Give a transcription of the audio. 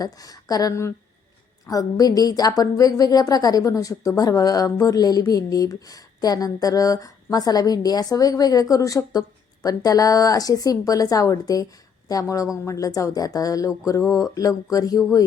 कारण भेंडी आपण वेगवेगळ्या प्रकारे बनवू शकतो. भरलेली भेंडी, त्यानंतर मसाला भेंडी, असं वेगवेगळे करू शकतो. पण त्याला असे सिम्पलच आवडते. त्यामुळं मग म्हटलं जाऊ दे आता, लवकर हो लवकरही होईल.